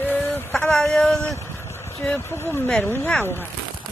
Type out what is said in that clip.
咋咋也就不够买东钱，我看。